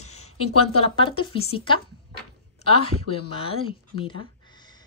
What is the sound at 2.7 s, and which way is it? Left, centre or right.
Speech, left.